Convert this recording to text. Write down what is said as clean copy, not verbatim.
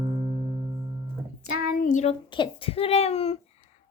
짠! 이렇게 트램.